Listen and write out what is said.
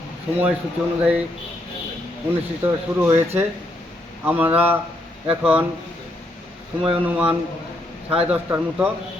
সময়সূচি অনুযায়ী অনুষ্ঠিত শুরু হয়েছে। আমরা এখন সময় অনুমান 10:30টার মতো।